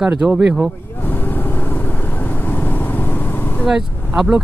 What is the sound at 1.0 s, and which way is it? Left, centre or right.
Vehicle, left.